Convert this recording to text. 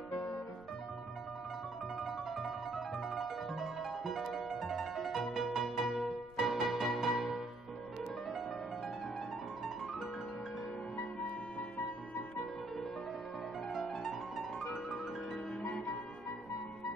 (no speech)